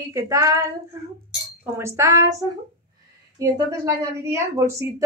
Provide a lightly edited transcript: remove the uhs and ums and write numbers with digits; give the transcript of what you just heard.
¿Qué tal? ¿Cómo estás? Y entonces le añadiría el bolsito.